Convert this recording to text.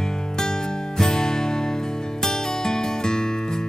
(no speech)